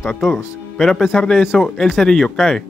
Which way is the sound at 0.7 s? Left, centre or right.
Centre.